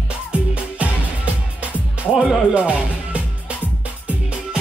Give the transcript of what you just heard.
Oh là là.